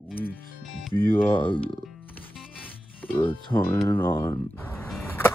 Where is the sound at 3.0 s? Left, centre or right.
Centre.